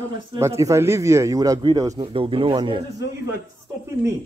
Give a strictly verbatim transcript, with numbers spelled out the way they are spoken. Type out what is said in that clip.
But if I leave here, you would agree there was no, there will be no one here. So you are stopping me.